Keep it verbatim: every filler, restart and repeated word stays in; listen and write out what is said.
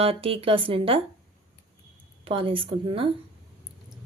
Tea glass నిండా పాలు వేసుకుంటున్నా.